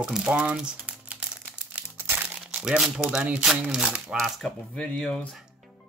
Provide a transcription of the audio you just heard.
Bonds. We haven't pulled anything in the last couple videos.